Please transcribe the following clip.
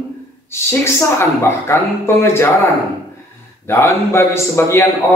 siksaan, bahkan pengejaran. Dan bagi sebagian